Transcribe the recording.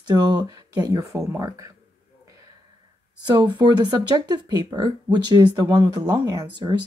Still get your full mark. So for the subjective paper, which is the one with the long answers,